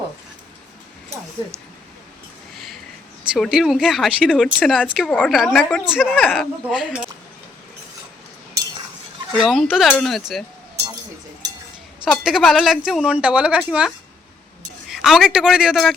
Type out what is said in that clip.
ছোটির মুখে হাসি ধরছে না, আজকে বর রান্না করছে না। রং তো দারুণ হয়েছে। সব থেকে ভালো লাগছে উনুনটা, বলো কাকিমা। আমাকে একটা করে দিও তো কাকিমা।